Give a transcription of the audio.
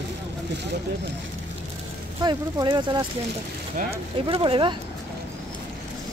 ହଁ, ଏପଟେ ପଳେଇବା, ଚାଲ, ଆସିଲେଣି ତ, ଏଇପଟେ ପଳେଇବା।